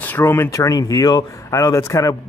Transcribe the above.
Strowman turning heel. I know that's kind of